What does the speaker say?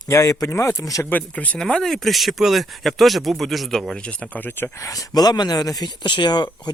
Я її розумію, тому що якби, допустим, на мене її прищепили, я б теж був би дуже довольний, чесно кажучи. Була в мене одна фігня, то що я.